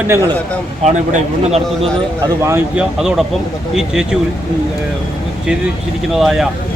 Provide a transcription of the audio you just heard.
ഉൽപ്പന്നങ്ങൾ ആണ് ഇവിടെ വിപണനം നടത്തുന്നത്. അത് വാങ്ങിക്കുക. അതോടൊപ്പം ഈ ചേച്ചി ചെയ്തിരിക്കുന്നതായ.